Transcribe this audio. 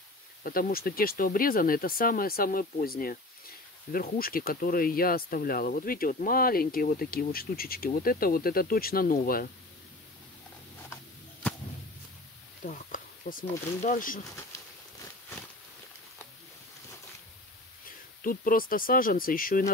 Потому что те, что обрезаны, это самое-самое позднее верхушки, которые я оставляла. Вот видите, вот маленькие вот такие вот штучечки. Вот это точно новое. Так, посмотрим дальше. Тут просто саженцы еще и на